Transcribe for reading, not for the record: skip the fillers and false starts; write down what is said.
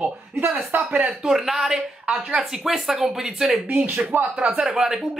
L'Italia sta per tornare a giocarsi questa competizione, vince 4-0 con la Repubblica.